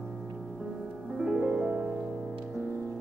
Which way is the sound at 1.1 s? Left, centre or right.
Centre.